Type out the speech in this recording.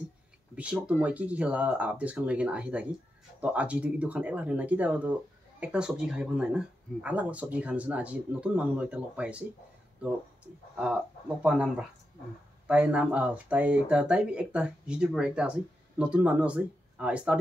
Bishi bhag tu moi ki ki la updates khan loi kena ahi thaki. To aji tu etu khan ekla na kita tu ekta sabji khai pa nai na. Alag alag sabji khan ase na, aji notun manu loi ekta log pai ase. To log pa nam pra. Tai nam, tai bi ekta YouTuber ekta ase. Notun manu ase. Starting.